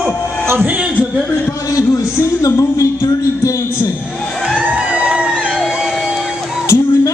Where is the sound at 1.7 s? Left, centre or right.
Left.